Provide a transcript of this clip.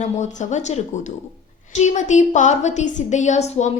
Mahotsav ಜರುಗುವುದು. Shrimati Parvati Siddaiah Swami.